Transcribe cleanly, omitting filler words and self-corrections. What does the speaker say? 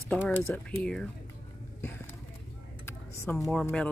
Stars up here. Some more metal.